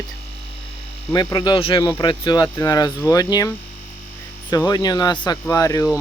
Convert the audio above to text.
Ми продовжуємо працювати на розводні. Сьогодні у нас акваріум.